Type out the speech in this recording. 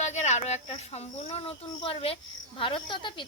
ব্লগের আরও একটা সম্পূর্ণ নতুন পর্বে ভারত তথা।